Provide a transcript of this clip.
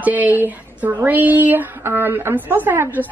Day 3. I'm supposed to have just